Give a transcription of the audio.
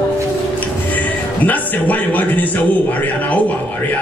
Na sɛ woayɛ w'adwene sɛ woware anaa wowɔ aware a.